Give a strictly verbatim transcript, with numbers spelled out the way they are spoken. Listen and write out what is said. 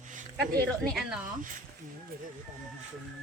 Katiro ni ano?